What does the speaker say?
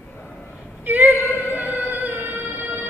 إن.